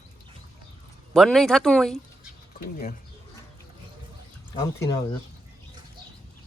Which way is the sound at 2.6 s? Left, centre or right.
Left.